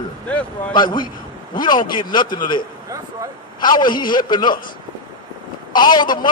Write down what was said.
That's right. Like we don't get nothing of that. That's right. How are he helping us? All the money.